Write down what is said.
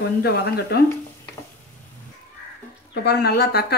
கொஞ்சம் வதங்கட்டும். இப்போ பாருங்க, நல்லா தக்காளி.